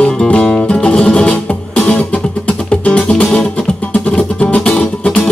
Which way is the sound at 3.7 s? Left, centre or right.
Left.